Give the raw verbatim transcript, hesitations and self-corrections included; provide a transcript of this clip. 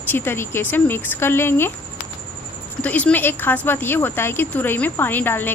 अच्छी तरीके से मिक्स कर लेंगे। तो इसमें एक ख़ास बात ये होता है कि तुरई में पानी डालने।